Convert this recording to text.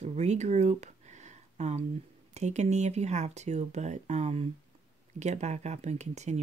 Regroup, take a knee if you have to, but get back up and continue.